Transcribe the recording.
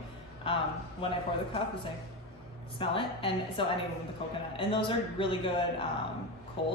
When I pour the cup, I say, smell it. And so any of them with the coconut. And those are really good cold.